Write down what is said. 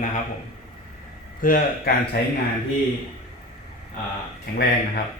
นะครับผม เพื่อการใช้งานที่ แข็งแรงนะครับ